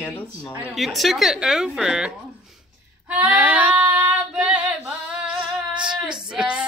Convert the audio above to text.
You took it over. Happy birthday.